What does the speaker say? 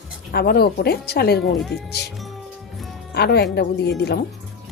আবারও ওপরে চালের গুঁড়ি দিচ্ছি, আরও এক ডাবু দিয়ে দিলাম।